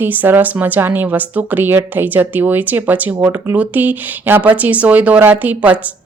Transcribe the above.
સરસ મજાની વસ્તુ ક્રિએટ થઈ જતી હોય છે. પછી હોટ ગ્લુથી યા પછી સોય દોરાથી.